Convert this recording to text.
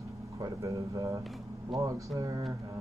Quite a bit of logs there.